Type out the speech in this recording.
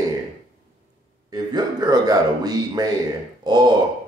If your girl got a weed man or